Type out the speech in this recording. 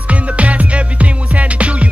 In the past, everything was handed to you.